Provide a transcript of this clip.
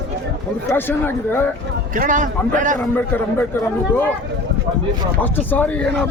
ಒಂದು ಫ್ಯಾಷನ್ ಆಗಿದೆ ಅಂಬೇಡ್ಕರ್, ಅಂಬೇಡ್ಕರ್, ಅಂಬೇಡ್ಕರ್ ಅನ್ನೋದು. ಅಷ್ಟು ಸಾರಿ ಏನಾದರೂ.